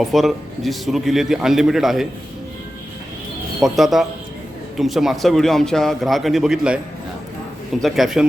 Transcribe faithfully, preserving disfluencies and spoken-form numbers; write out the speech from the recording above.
Offer जी सुरू केली आहे ती अनलिमिटेड आहे. फक्त आता तुमचा मागचा व्हिडिओ आमच्या ग्राहकांनी बघितला आहे, तुमचा कॅप्शन.